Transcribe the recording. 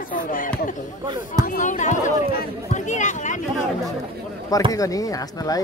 पर्खेको नि हाँस्नलाई।